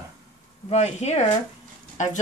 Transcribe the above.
Right here, I've